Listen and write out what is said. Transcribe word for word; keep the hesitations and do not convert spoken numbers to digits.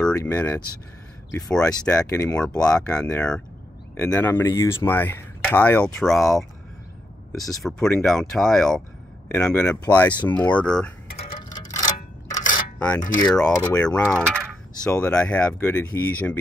thirty minutes before I stack any more block on there. And then I'm gonna use my tile trowel. This is for putting down tile, and I'm gonna apply some mortar on here all the way around so that I have good adhesion.